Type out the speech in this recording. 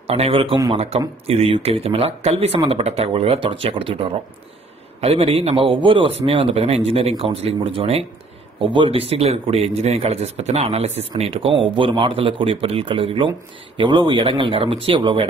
அனைவருக்கும் வணக்கம். இது யூகேவி தமிழா. கல்வி சம்பந்தப்பட்ட தகவல்களை தொடர்ச்சியாக கொடுத்துட்டு வரோம். அதேமாதிரி நம்ம ஒவ்வொரு வருஷமே வந்து பார்த்தீங்கன்னா இன்ஜினியரிங் கவுன்சிலிங் முடிஞ்சோடனே ஒவ்வொரு டிஸ்ட்ரிக்டில் இருக்கக்கூடிய இன்ஜினியரிங் காலேஜஸ் பற்றின அனாலிசிஸ் பண்ணிட்டு இருக்கோம். ஒவ்வொரு மாவட்டத்தில் இருக்கக்கூடிய பொறியியல் கல்லூரிகளும் எவ்வளவு இடங்கள் நிரம்பிச்சு எவ்வளவு.